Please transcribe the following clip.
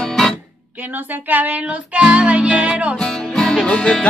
Que no se acaben los caballeros. Que no se